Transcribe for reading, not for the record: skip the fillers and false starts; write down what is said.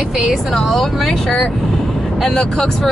Face and all over my shirt, and the cooks were